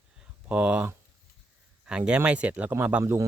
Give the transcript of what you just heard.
พอ หางแย้ไหม้เสร็จเราก็มาบำรุง